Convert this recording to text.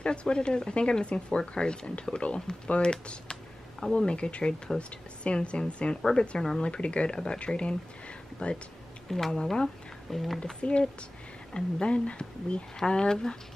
That's what it is. I think I'm missing 4 cards in total, but I will make a trade post soon, soon, soon. Orbitz are normally pretty good about trading, but wow, wow, wow. We love to see it. And then we have